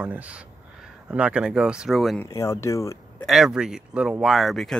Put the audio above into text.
I'm not going to go through and, you know, do every little wire because